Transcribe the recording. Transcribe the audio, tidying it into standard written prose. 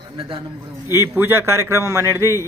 అన్నదానం కూడా. ఈ పూజా కార్యక్రమం అనేది.